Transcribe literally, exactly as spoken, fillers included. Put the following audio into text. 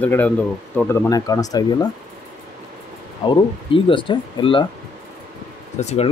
ಎದುರುಗಡೆ ಒಂದು ತೋಟದ ಮನೆ ಕಾಣಿಸ್ತಾ ಇದೆಯಲ್ಲ, ಅವರು ಈಗಷ್ಟೇ ಎಲ್ಲ ಸಸಿಗಳನ್ನ.